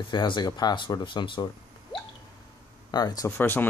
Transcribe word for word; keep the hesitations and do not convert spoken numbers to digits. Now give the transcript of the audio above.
If it has like a password of some sort. Alright, so first I'm